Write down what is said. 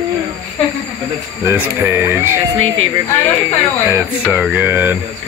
This page. That's my favorite page. It's so good.